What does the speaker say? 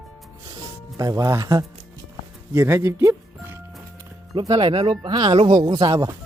แต่ว่า เย็นให้จิ๊บจิ๊บลบเท่าไหร่นะ-5 -6 องศาป่ะ